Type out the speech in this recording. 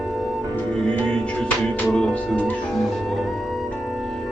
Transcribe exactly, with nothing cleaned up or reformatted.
Кличуть світло рода Всевишнього.